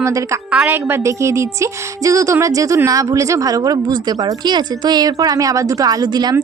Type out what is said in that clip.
তোমাদেরকে আর একবার দেখিয়ে দিচ্ছি, যেহেতু তোমরা না ভুলে যাও, ভালো করে বুঝতে পারো, ঠিক আছে। তো এরপর আমি আবার দুটো আলু দিলাম।